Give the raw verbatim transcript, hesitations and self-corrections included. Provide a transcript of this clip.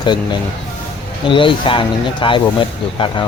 ครึ่งหนึ่ง ยังเหลืออีกข้างหนึ่งยังขายบ่หมดอยู่ผักเฮา.